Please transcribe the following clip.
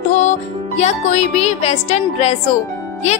हो या कोई भी वेस्टर्न ड्रेस हो, ये।